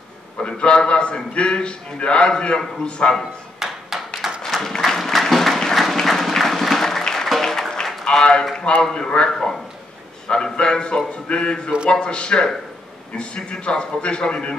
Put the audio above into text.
For the drivers engaged in the IVM Cruise service. I proudly reckon that events of today is a watershed in city transportation in